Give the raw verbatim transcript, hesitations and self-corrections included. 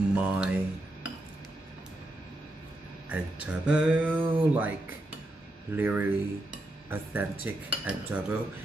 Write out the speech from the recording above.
My adobo, like literally authentic adobo.